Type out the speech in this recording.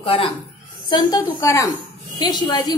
Tukaram. संत Tukaram हे Shivaji.